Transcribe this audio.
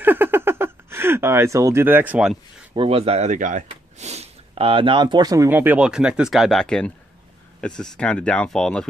All right, so we'll do the next one. Where was that other guy? Now, unfortunately, we won't be able to connect this guy back in. It's just kind of downfall unless we